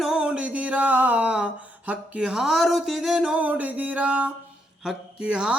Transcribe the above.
ನೋಡಿದಿರಾ? ಹಕ್ಕಿ ಹಾರುತ್ತಿದೆ ನೋಡಿದಿರಾ? ಹಕ್ಕಿ.